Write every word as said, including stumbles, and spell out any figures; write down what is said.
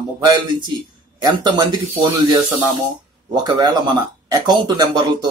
Mobile నుంచి ఎంత మందికి ఫోన్లు చేస్తున్నామో, ఒకవేళ మన అకౌంట్ నెంబర్లతో.